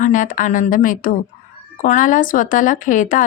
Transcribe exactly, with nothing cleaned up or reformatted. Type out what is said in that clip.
पाहण्यात आनंद मिळतो. कोणाला स्वतःला खेळता.